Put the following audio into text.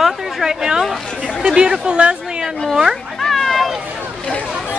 Authors right now, the beautiful Leslie Ann Moore. Hi.